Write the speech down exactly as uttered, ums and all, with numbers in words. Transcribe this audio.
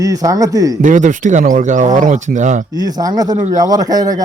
ఈ సంగతి దివ్య దృష్టి కన్నా ఆ వరం వచ్చింది. ఆ. ఈ సంగతి నువ్వు ఎవరికైనా.